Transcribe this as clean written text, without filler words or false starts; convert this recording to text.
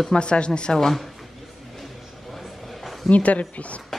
Массажный салон. Не торопись.